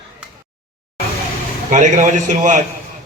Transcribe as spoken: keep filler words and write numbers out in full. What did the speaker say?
कार्यक्रमाची सुरुवात.